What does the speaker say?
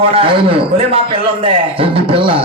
అవును. ఒరే మా పిల్ల ఉందే. ఏంటి పిల్ల?